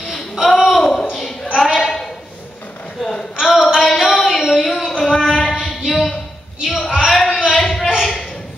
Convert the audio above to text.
Oh, I know you. You are my friend.